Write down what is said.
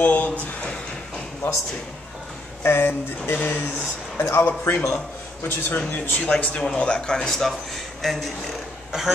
Called Lusting, and it is an alla prima, which is her new, she likes doing all that kind of stuff, and her